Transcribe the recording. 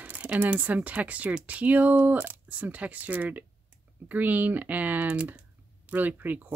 And then some textured teal, some textured green, and really pretty coral.